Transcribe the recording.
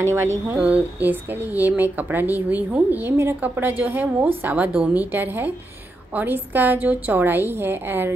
वाली हूँ। तो इसके लिए ये मैं कपड़ा ली हुई हूँ। ये मेरा कपड़ा जो है वो 2.25 मीटर है और इसका जो चौड़ाई है और